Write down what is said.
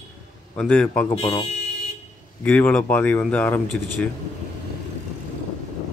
வந்து பார்க்க போகிறோம். கிரிவல பாதை வந்து ஆரம்பிச்சிருச்சு.